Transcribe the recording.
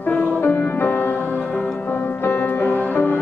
どんなことが。